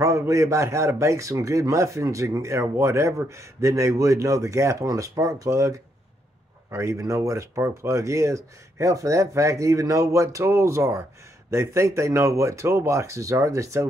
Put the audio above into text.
Probably about how to bake some good muffins or whatever than they would know the gap on a spark plug or even know what a spark plug is. Hell, for that fact, even know what tools are. They think they know what toolboxes are. They're so